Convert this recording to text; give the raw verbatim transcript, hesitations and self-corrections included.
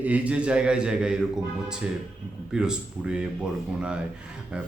এই যে জায়গায় জায়গায় এরকম হচ্ছে, পিরোজপুরে, বরগুনায়।